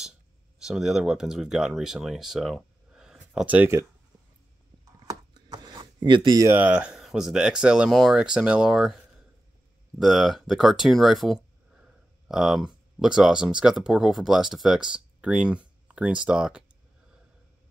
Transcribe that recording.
Some of the other weapons we've gotten recently, so I'll take it. You get the, was it the XLMR, XMLR, the cartoon rifle. Looks awesome. It's got the porthole for blast effects, green stock.